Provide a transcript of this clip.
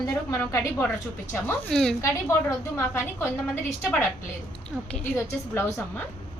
అందరూ మనం కడి బోర్డర్ చూపించాము. కడి బోర్డర్ వద్దు మాకని కొంతమంది ఇష్టపడట్లేదు. ఇది వచ్చేసి బ్లౌజ్ అమ్మ.